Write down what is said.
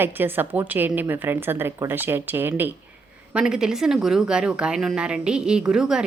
Like చేసి support చేయండి. మీ friends అందరికి కూడా షేర్ చేయండి. మనకు తెలిసిన గురువు గారు ఒక ఆయన ఉన్నారండి. ఈ గురువు గారు